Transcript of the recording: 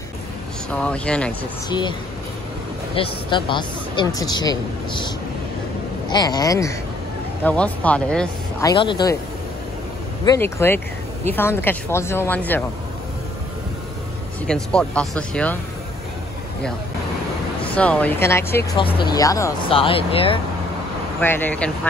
So out here in exit C is the bus interchange. And the worst part is, I gotta do it really quick if I want to catch 4010. So you can spot buses here. Yeah. So you can actually cross to the other side here, where you can find